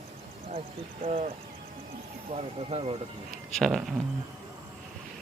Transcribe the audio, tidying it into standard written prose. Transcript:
আজকে তো 12টা 12:30টার সময়। সারা।